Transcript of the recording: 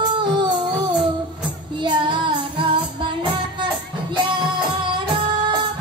Ya Rabbana, ya.